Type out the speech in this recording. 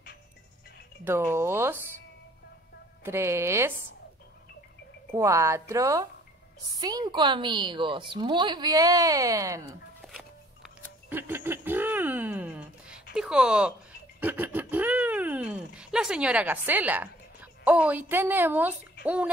2, 3, 4, 5 amigos. Muy bien. Dijo la señora Gacela. Hoy tenemos una